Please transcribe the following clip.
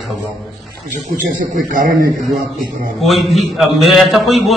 हुआ हूँ। अच्छा, कुछ ऐसा कोई कारण है कि जो आपके ऊपर आरोप? कोई भी अब मैं ऐसा कोई वो।